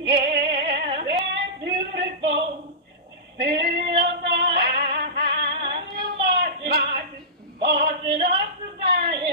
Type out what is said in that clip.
Yeah. That beautiful city of God. Marching, marching, marching up to Zion.